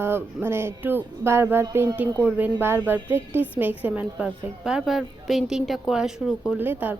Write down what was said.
মানে একটু বারবার পেন্টিং করবেন, বারবার practice makes a man perfect. বারবার পেন্টিংটা করা শুরু করলে তারপর।